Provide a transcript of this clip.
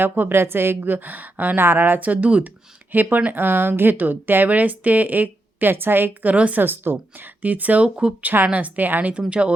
खोबऱ्याचं एक नारळाचं दूध हे पण घेतो. त्यावेळेस ते एक त्याचा एक रस असतो, ती चव खूप छान असते आणि तुमच्या.